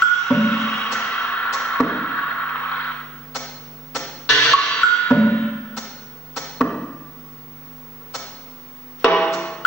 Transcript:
(no speech)